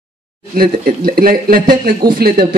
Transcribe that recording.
לתת לגוף לדבר.